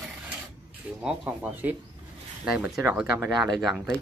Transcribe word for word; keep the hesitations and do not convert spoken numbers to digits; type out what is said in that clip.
Triệu mốt không bao ship. Đây mình sẽ rọi camera lại gần tí.